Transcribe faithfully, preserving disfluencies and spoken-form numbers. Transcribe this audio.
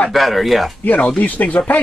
Better, yeah. You know, these things are paid.